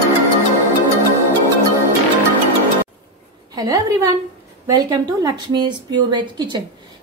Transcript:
Hello everyone, welcome to Lakshmi's pure veg kitchen.